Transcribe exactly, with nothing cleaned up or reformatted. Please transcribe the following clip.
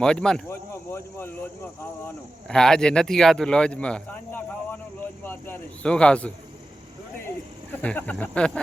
મોજમાં ને? મોજમાં મોજમાં લોજમાં ખાવાનું. આજે નથી ખાધું લોજમાં. સાંજના ખાવાનું લોજમાં અત્યારે. શું ખાશું? રોટી.